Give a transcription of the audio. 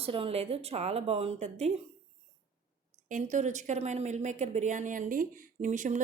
అవసరం లేదు, చాలా బాగుంటుంది. ఎంతో రుచికరమైన మిల్ మేకర్ బిర్యానీ అండి. నిమిషంలో.